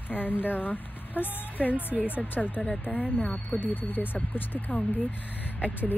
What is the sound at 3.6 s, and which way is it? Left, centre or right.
Speech, left.